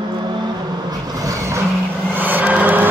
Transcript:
(no speech)